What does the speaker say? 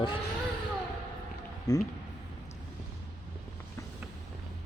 Hı?